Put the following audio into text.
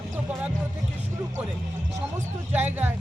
বরাদ্দ থেকে শুরু করে সমস্ত জায়গায়।